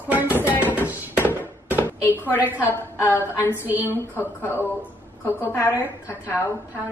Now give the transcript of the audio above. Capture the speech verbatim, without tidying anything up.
Cornstarch, a quarter cup of unsweetened cocoa, cocoa powder, cacao powder.